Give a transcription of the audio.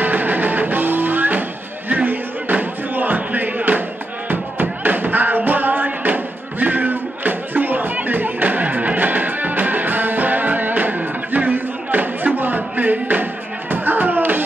I want you to want me. I want you to want me. I want you to want me. Oh.